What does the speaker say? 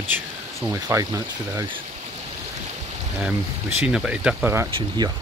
It's only 5 minutes for the house. We've seen a bit of dipper action here.